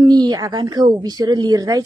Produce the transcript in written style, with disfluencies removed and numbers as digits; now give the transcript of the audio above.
आगानखौ बिसोरो लिरनाय।